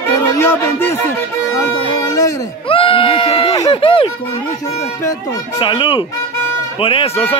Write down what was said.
Pero Dios bendice al dador alegre. Con mucho orgullo, con mucho respeto. Salud. Por eso.